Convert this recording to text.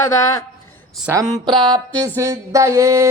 సంప్రాప్తి సిద్ధయే.